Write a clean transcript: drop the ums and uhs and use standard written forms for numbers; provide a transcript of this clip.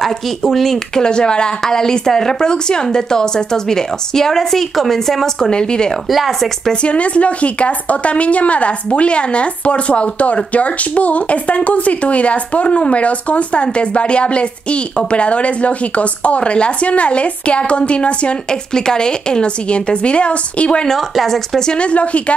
Aquí un link que los llevará a la lista de reproducción de todos estos videos. Y ahora sí, comencemos con el video. Las expresiones lógicas, o también llamadas booleanas, por su autor George Boole, están constituidas por números constantes, variables y operadores lógicos o relacionales que a continuación explicaré en los siguientes videos. Y bueno, las expresiones lógicas